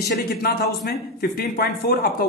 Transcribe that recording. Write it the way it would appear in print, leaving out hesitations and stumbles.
Initially कितना था उसमें 15.4, आपका।